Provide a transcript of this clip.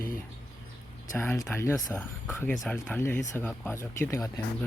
잘 달려서 크게 잘 달려 있어 갖고 아주 기대가 되는.